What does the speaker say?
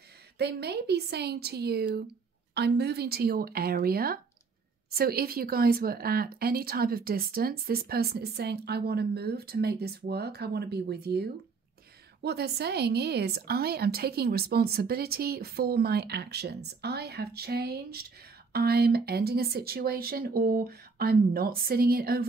They may be saying to you, I'm moving to your area. So if you guys were at any type of distance, this person is saying, I want to move to make this work. I want to be with you. What they're saying is, I am taking responsibility for my actions. I have changed. I'm ending a situation, or I'm not sitting in over.